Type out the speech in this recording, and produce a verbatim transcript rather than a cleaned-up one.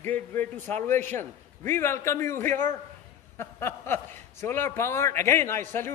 Gateway to salvation. We welcome you here. Solar powered. Again, I salute.